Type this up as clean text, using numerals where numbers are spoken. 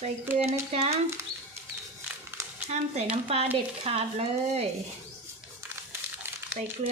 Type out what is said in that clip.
ใส่เกลือนะจ๊ะ ห้ามใส่น้ำปลาเด็ดขาดเลย ใส่เกลือ